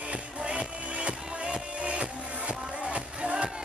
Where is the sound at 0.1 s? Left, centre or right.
Right.